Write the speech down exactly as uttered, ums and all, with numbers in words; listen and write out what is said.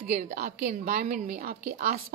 गिर्द, आपके एनवायरनमेंट में, आपके आस।